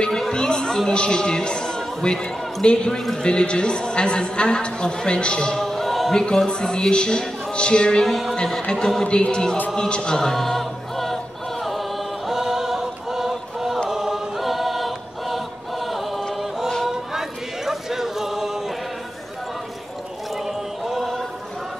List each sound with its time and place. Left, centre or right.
0.3 s chatter: centre
0.8 s a woman's voice: left
1.2 s music: centre
2.0 s a woman's voice: centre
5.6 s a sound: centre
6.1 s a woman's voice: centre
8.0 s speech: centre
9.0 s a woman's voice: left
10.3 s music: centre
12.3 s choir: centre
16.8 s a sound: centre
20.4 s a sound: centre